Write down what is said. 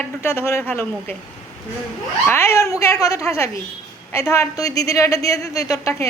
লাড্ডুটা ধরে ফেলো মুখে। এই ওর মুখে আর কত ঠাসাবি? এই ধর, তুই দিদির ওইটা দিয়ে দে, তুই তোরটা খেয়ে।